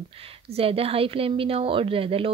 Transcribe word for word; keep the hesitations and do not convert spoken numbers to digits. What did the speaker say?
ज़्यादा high flame भी ना हो और ज़्यादा लो।